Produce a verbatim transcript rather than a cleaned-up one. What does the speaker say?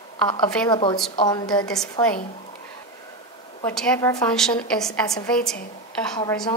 are available on the display. Whatever function is activated, a horizontal